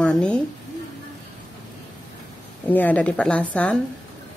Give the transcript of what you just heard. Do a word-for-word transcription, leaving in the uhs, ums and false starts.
Ini ini ada di Patlasan.